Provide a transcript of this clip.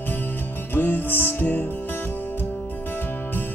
With stiff.